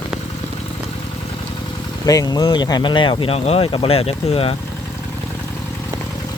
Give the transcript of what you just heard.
เร่งมืออยากให้มันแล้วพี่น้องเอ้ย ก็บ่แล้วจักเทื่อ